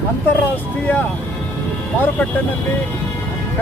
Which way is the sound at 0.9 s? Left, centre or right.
Left.